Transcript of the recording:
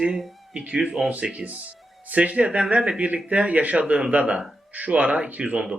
218. Secde edenlerle birlikte yaşadığında da Şuara 219.